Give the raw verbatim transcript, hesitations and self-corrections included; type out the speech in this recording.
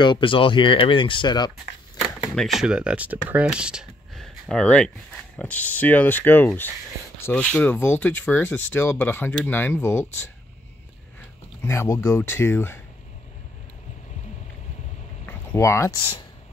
Scope is all here, everything's set up. Make sure that that's depressed. All right, let's see how this goes. So let's go to the voltage first. It's still about a hundred nine volts. Now we'll go to watts.